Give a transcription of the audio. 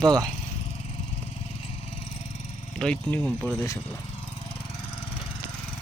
बघा, राईट निघून पडत आहे सगळं.